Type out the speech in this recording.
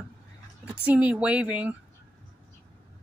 You can see me waving.